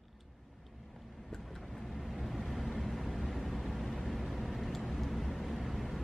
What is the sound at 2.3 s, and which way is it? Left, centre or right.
Vehicle, centre.